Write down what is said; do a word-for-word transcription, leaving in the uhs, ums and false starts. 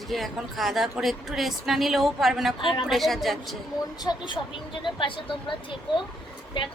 আজকে এখন খাওয়া দাওয়া করে একটু রেস্ট না নিলেও পারবে না, খুব প্রেশার যাচ্ছে। মনসাকে শপিং জোনের পাশে তোমরা থেকো। দেখো।